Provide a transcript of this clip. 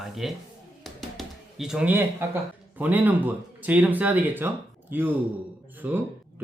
이 종이에 아까 보내는 분 제 이름 써야 되겠죠? 유수룡.